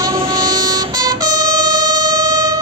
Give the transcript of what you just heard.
(no speech)